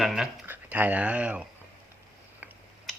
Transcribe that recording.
นั่นนะ ใช่แล้ว